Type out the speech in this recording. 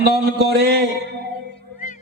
করে।